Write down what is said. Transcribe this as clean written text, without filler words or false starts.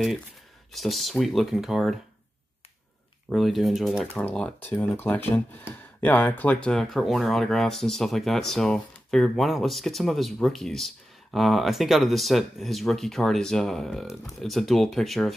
Just a sweet looking card. Really do enjoy that card a lot too in the collection. Yeah, I collect Kurt Warner autographs and stuff like that, so figured why not, let's get some of his rookies. I think out of this set, his rookie card is it's a dual picture of